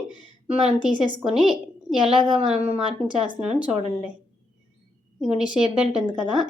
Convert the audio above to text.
మనం తీసేసుకొని ఎలాగ మనం మార్కింగ్ చేస్తున్నామో చూడండి. ఇదిగోండి, షేప్ బెల్ట్ ఉంది కదా.